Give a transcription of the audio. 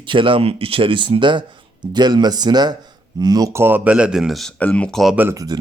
Kelam içerisinde gelmesine mukabele denir. El mukabeletu denir.